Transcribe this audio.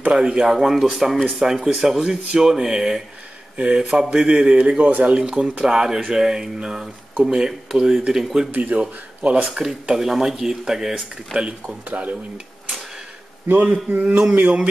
In pratica quando sta messa in questa posizione fa vedere le cose all'incontrario, cioè come potete vedere in quel video ho la scritta della maglietta che è scritta all'incontrario, quindi non mi convince.